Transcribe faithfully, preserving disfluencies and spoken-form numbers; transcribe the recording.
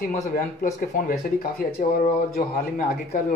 मस्त one plus के phone वैसे भी काफ़ी अच्छे, और जो हाल ही में आगे का जो।